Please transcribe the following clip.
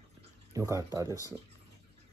よかったです。